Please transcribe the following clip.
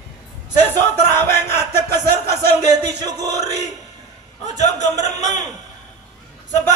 Sesuk traweh ngadeg kesel-kesel nggih disyukuri. Aja gemremeng. Sebab